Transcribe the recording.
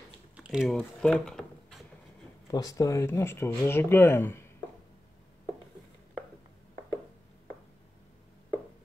И вот так поставить. Ну что, зажигаем.